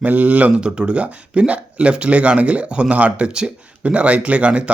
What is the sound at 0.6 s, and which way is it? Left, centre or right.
Speech, centre.